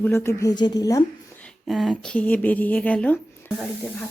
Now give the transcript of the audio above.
গুলোকে ভেজে দিলাম, খেয়ে বেরিয়ে গেল। বাড়িতে ভাত।